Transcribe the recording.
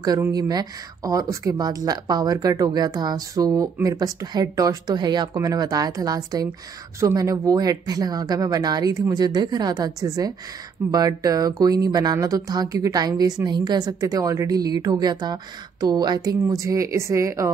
करूँगी मैं। और उसके बाद पावर कट हो गया था। सो मेरे पास हेड टॉर्च तो है ही, आपको मैंने बताया था लास्ट टाइम। सो मैंने वो हेड पे लगा कर मैं बना रही थी, मुझे दिख रहा था अच्छे से, बट कोई नहीं, बनाना तो था क्योंकि टाइम वेस्ट नहीं कर सकते थे, ऑलरेडी लेट हो गया था। तो I think मुझे इसे